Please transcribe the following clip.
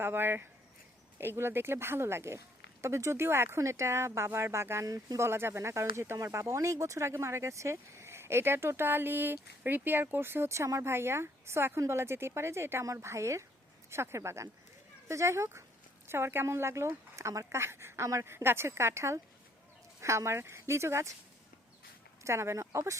বাবার এইগুলো দেখলে ভালো লাগে। তবে যদিও এখন এটা বাবার বাগান বলা যাবে না, কারণ যেহেতু আমার বাবা অনেক বছর আগে মারা গেছে, এটা টোটালি রিপেয়ার করছে হচ্ছে আমার ভাইয়া। সো এখন বলা যেতেই পারে যে এটা আমার ভাইয়ের শখের বাগান। তো যাই হোক, সবার কেমন লাগলো আমার গাছের কাঁঠাল, আমার লিচু গাছ জানাবেন অবশ্যই।